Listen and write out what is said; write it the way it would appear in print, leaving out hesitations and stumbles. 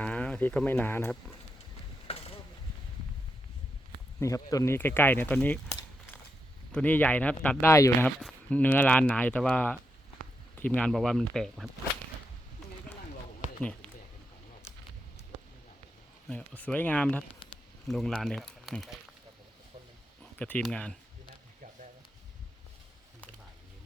บางทีก็ไม่หนานะครับ นี่ครับต้นนี้ใกล้ๆเนี่ยต้นนี้ ตัวนี้ใหญ่นะครับ ตัดได้อยู่นะครับ เนื้อลานหนาอยู่แต่ว่า ทีมงานบอกว่ามันแตกนะครับ นี่ สวยงามครับ ลงลานเนี่ยครับนี่ กับทีมงาน